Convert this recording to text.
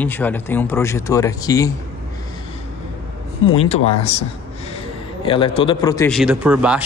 Olha, tem um projetor aqui. Muito massa. Ela é toda protegida por baixo.